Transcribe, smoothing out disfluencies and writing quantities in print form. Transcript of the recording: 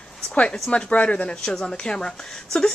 It's much brighter than it shows on the camera. So this